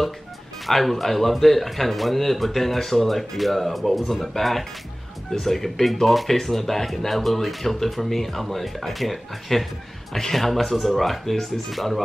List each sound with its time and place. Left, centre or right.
0.7 s speech: centre